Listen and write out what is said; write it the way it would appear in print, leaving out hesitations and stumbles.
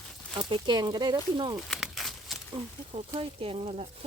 เอาไปแกงก็ได้แล้วพี่น้อง เขาเคยแกงแล้วล่ะ